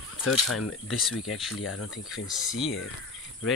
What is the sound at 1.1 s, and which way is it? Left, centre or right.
Speech, left.